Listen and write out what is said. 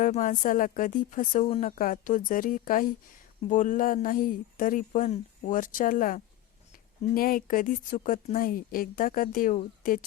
माणसाला कधी फसवू नका. तो जरी काही बोलला नाही तरी पण वरच्याला न्याय कधीच चुकत नाही. एकदा का देव त्याच्या.